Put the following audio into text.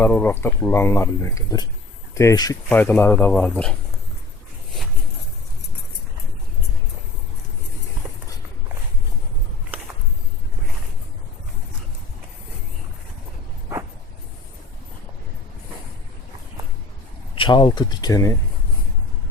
Olarak da kullanılabilmektedir. Değişik faydaları da vardır. Çaltı dikeni.